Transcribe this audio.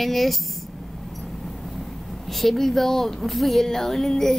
In this? Should we be alone in this?